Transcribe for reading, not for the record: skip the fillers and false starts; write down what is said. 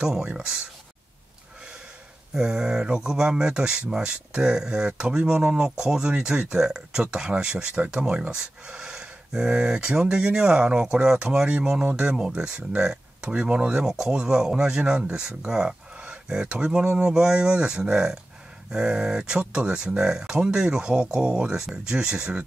と思います。6番目としまして、飛び物の構図についてちょっと話をしたいと思います。基本的にはこれは止まり物でもですね、飛び物でも構図は同じなんですが、飛び物の場合はですね、ちょっとですね、飛んでいる方向をですね、重視する。